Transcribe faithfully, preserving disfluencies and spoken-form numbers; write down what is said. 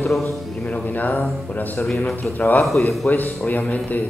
Primero que nada, por hacer bien nuestro trabajo y después, obviamente,